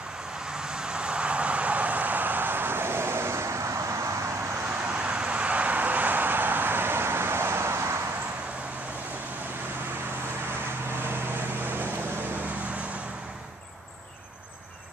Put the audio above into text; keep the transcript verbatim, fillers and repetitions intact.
(no speech)